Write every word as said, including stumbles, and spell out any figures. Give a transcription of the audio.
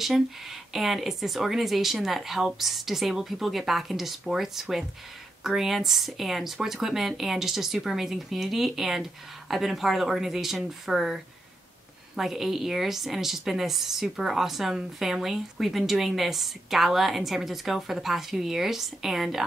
And it's this organization that helps disabled people get back into sports with grants and sports equipment and just a super amazing community. And I've been a part of the organization for like eight years, and it's just been this super awesome family. We've been doing this gala in San Francisco for the past few years, and